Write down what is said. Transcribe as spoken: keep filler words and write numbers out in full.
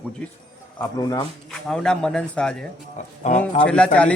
પૂછીશ, આપનું નામ? મારું નામ મનન શાહ છે. હું છેલ્લા આ વિસ્તારની ચાલીસ.